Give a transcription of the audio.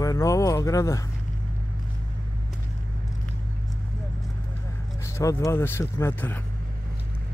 Ovo je nova ograda. 120 metara.